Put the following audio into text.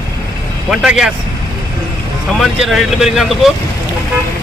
వంట గ్యాస్ సంబంధించిన రేట్లు పెరిగినందుకు.